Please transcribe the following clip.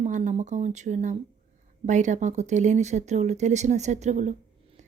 మా నమ్మకం ఉంచి ఉన్నాం. బయట మాకు తెలియని శత్రువులు, తెలిసిన శత్రువులు.